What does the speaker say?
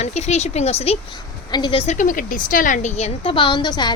మనకి free shipping వస్తుంది. And ఇది వచ్చరికి మీకు డిజిటల్ అండి, ఎంత బాగుందో శారీ.